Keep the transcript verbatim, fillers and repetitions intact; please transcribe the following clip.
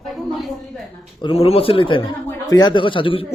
Room room ছিল তাই না? প্রিয়া দেখো সাজুগুজু।